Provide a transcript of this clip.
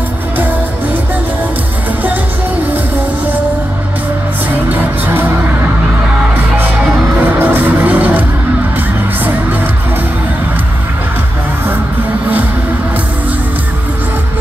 있다면 당신이겠죠. 생각죠. 지금도 매일 생각해요. 날 함께.